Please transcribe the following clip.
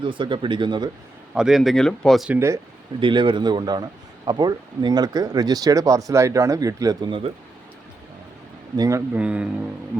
ദിവസമൊക്കെ പിടിക്കുന്നത്. അത് എന്തെങ്കിലും പോസ്റ്റിന്റെ ഡിലേ വരുന്നത് കൊണ്ടാണ്. അപ്പോൾ നിങ്ങൾക്ക് രജിസ്റ്റേർഡ് പാർസലായിട്ടാണ് വീട്ടിലെത്തുന്നത്. നിങ്ങൾ.